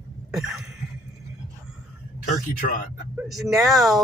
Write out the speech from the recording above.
Turkey trot. Now.